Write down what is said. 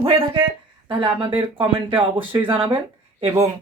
হয়ে থাকে তাহলে আমাদের কমেন্টে অবশ্যই জানাবেন এবং।